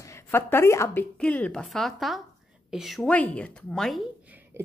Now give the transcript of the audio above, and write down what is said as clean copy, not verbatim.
فالطريقة بكل بساطة، شوية مي.